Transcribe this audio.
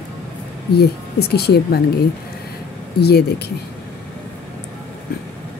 ये इसकी शेप बन गई, ये देखें।